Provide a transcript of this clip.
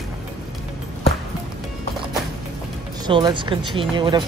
So let's continue with the